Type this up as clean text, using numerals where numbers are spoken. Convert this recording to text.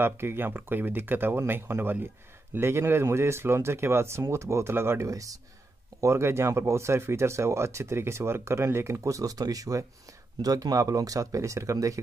आपके यहाँ पर कोई भी दिक्कत है वो नहीं होने वाली है। लेकिन गाइस मुझे इस लॉन्चर के बाद स्मूथ बहुत लगा डिवाइस। और गाइस यहाँ पर बहुत सारे फीचर्स है वो अच्छे तरीके से वर्क कर रहे हैं, लेकिन कुछ दोस्तों इशू है जो कि मैं आप लोगों के साथ पहले शेयर करने। देखिए।